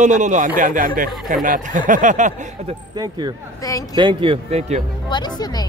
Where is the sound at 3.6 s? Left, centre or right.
Centre.